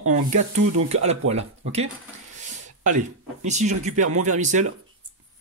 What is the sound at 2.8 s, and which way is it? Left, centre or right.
Speech, centre.